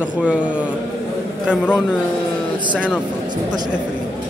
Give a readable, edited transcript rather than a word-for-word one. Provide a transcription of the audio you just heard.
أخويا قمرون 90 فرنك 18000 ريال.